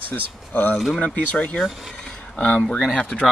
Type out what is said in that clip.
This aluminum piece right here. We're going to have to drop.